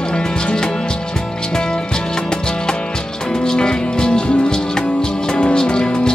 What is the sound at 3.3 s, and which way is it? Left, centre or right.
Music, centre.